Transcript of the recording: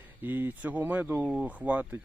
І цього меду хватить.